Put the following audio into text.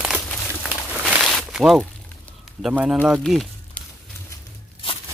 Wow, ada mainan lagi.